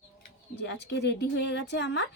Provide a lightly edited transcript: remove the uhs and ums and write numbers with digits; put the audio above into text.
যে আজকে রেডি হয়ে গেছে আমার।